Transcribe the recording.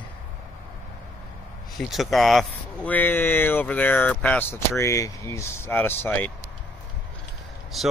He took off way over there past the tree. He's out of sight. So.